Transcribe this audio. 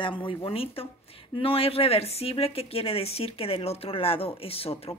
Muy bonito. No es reversible, que quiere decir que del otro lado es otro.